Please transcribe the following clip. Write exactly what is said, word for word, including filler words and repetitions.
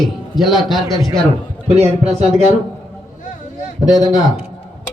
జిల్లా కార్యదర్శి గారు పులి హరిప్రసాద్ గారు, అదేవిధంగా.